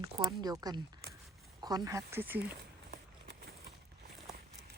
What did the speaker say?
ขอนเดียวกัน ขอนหักซื่อๆ